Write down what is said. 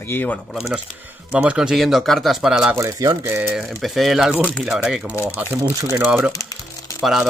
Aquí, bueno, por lo menos vamos consiguiendo cartas para la colección, que empecé el álbum y la verdad que como hace mucho que no abro, para